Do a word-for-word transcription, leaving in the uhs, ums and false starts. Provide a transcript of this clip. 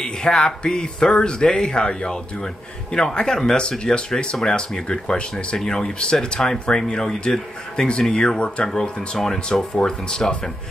Happy Thursday. How y'all doing? You know, I got a message yesterday. Someone asked me a good question. They said, you know, you've set a time frame, you know, you did things in a year, worked on growth and so on and so forth and stuff. And